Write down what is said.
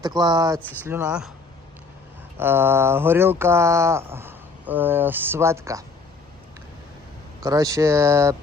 Текла слюна. Горілка Светка. Коротше,